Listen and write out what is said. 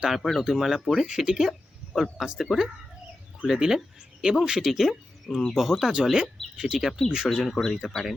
তারপরে নতুন মালা পরে সেটিকে অল্প আস্তে করে খুলে দিলেন এবং সেটিকে বহতা জলে সেটিকে আপনি বিসর্জন করে দিতে পারেন।